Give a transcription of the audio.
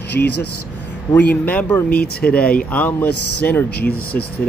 Jesus, remember me today. I'm a sinner, Jesus says today.